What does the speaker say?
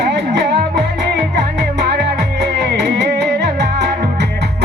બોલી જાને મારા વીર લાડુ રે.